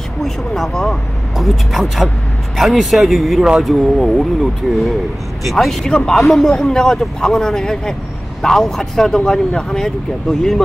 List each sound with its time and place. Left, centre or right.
0.2 s a man's voice: centre
5.9 s a man's voice: centre